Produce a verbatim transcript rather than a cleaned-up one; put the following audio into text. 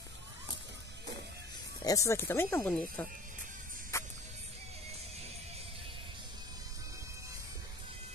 Essas aqui também tão bonitas.